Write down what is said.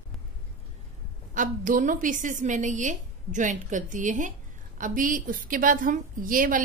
अब दोनों पीसेस मैंने ये ज्वाइंट कर दिए हैं। अभी उसके बाद हम ये वाले